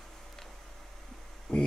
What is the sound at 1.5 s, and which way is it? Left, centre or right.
Speech, centre.